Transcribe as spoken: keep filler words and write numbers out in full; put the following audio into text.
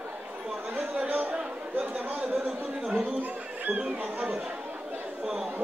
فالهجرة ده ده جمعنا بينه يكون لنا حدود حدود مع الحبش.